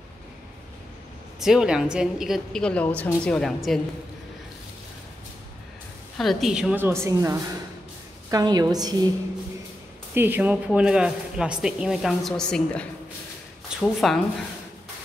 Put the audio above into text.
只有两间，一个一个楼层只有两间。它的地全部做新的，刚油漆，地全部铺那个 plastic，因为刚做新的。厨房。